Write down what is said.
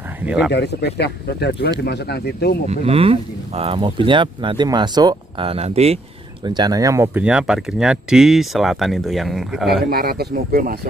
Nah, ini dari sepeda roda 2 dimasukkan situ, mobil masukkan sini. Nah, mobilnya nanti masuk, nanti rencananya mobilnya parkirnya di selatan itu yang sekitar 500 mobil masuk.